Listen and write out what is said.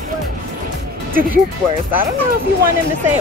Do your worst. I don't know if you want him to say